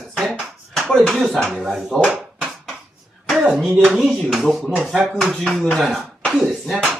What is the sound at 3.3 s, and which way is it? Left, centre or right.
Speech, centre.